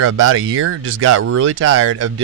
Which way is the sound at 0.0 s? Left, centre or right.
Right.